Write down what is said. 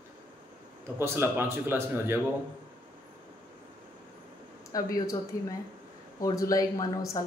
तो कौशला पांचवी क्लास में हो जाएगो। अभी वो चौथी में और जुलाई के 9 साल।